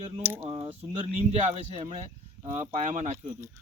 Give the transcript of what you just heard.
નું સુંદર નીમ જે આવે છે એમણે પાયામાં નાખ્યું હતું.